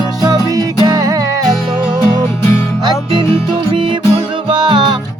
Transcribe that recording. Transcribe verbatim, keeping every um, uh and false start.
সবই গেল। একদিন তুমি বুঝবা।